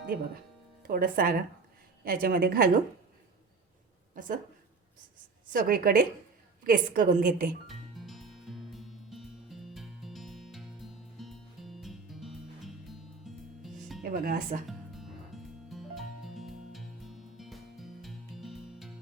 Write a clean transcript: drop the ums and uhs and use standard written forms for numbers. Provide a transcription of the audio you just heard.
हे बघा, थोडं सारण याच्यामध्ये घालून असं सगळीकडे प्रेस करून घेते. हे बघा असं.